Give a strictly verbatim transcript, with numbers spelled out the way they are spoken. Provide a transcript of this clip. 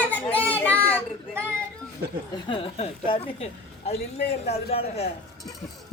தண்ணி அதுல இல்லை இல்லை, அதனால.